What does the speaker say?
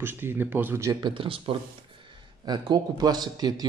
Почти не ползват ЖП транспорт. Колко плащат тия?